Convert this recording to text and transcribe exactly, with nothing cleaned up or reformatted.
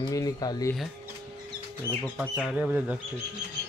Mummy निकाली है, मेरे पापा चार बजे जगते थे।